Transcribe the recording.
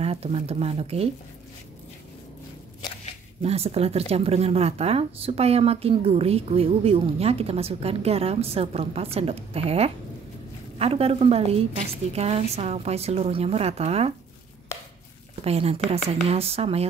Teman-teman, oke. Nah, setelah tercampur dengan merata, supaya makin gurih kue ubi ungunya, kita masukkan garam 1/4 sendok teh. Aduk-aduk kembali, pastikan sampai seluruhnya merata supaya nanti rasanya sama ya.